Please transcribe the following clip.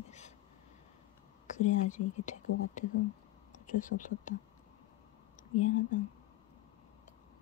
그래야지 이게 될 것 같아서 어쩔 수 없었다. 미안하다.